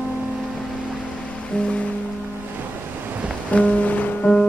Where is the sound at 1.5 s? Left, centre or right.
Centre.